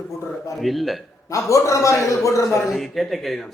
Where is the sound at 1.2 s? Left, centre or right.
Left.